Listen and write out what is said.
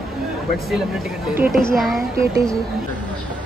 But still हमने ticket ले। TT जी आए हैं, टीटी जी।